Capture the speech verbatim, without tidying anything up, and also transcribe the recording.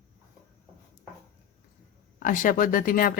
अशा पद्धतीने आपल्याला.